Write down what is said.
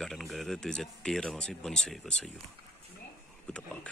उद्घाटन गरेर 2013मा चाहिँ बनिसकेको छ यो बुद्ध पार्क।